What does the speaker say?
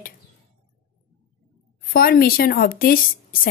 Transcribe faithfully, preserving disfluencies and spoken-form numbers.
Formation of this.